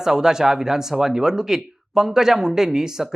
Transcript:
14च्या विधानसभा निवडणुकीत पंकजा मुंडेंनी.